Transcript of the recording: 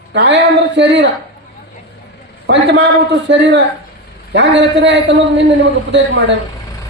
ಕಾಯ ಅಂದ್ರೆ ಶರೀರ, ಪಂಚಮಹಾಭೂತ ಶರೀರ ಹೆಂಗ ರಚನೆ ಆಯ್ತು ಅನ್ನೋದು ನಿನ್ನೆ ನಿಮಗೆ ಉಪದೇಶ ಮಾಡ್ಯಾರ.